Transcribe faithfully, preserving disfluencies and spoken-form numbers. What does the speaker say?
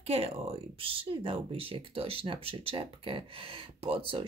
Oj, przydałby się ktoś na przyczepkę, po coś.